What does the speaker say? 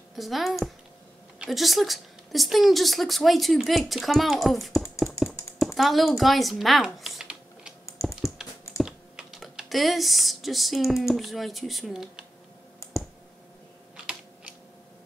Is that? It just looks, this thing just looks way too big to come out of that little guy's mouth. But this just seems way too small.